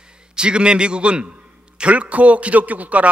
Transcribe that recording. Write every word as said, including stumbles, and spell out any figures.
지금의 미국은 결코 기독교 국가라.